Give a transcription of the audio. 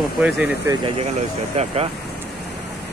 Pues ya llegan los estudiantes acá.